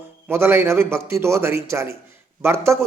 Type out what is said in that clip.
మొదలైనవి భక్తితో ధరించాలి. భర్తకు